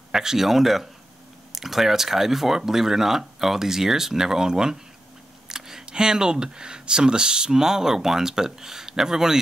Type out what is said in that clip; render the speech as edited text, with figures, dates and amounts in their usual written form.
Actually owned a Playart Sakai before, believe it or not, all these years, never owned one. Handled some of the smaller ones, but never one of these.